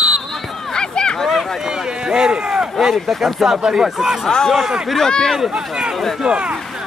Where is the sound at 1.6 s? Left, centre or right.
Centre.